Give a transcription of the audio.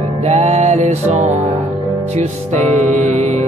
That is on to stay.